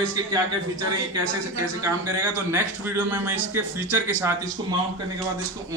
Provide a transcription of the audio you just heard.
इसके क्या क्या फीचर है, ये कैसे से कैसे काम करेगा, तो नेक्स्ट वीडियो में मैं इसके फीचर के साथ इसको माउंट करने के बाद इसको।